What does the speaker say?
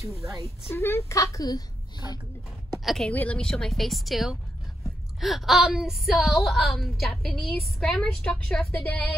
To write. Kaku. Kaku. Okay, wait, let me show my face too. Japanese grammar structure of the day.